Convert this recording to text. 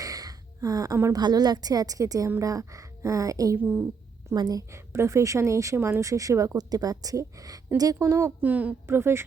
আমার ভালো লাগছে আজকে যে আমরা এই মানে প্রফেশনে এসে মানুষের সেবা করতে পারছি। যে কোনো প্রফেশন।